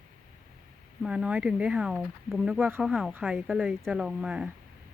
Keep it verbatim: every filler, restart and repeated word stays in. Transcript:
หมาน้อยถึงได้เห่า บุ๋มนึกว่าเขาเห่าใครก็เลยจะลองมา